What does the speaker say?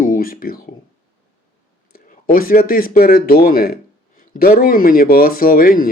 Успіху. О святий Спиридоне, даруй мені благословення.